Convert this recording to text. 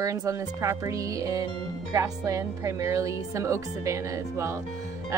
Burns on this property in grassland, primarily some oak savanna as well.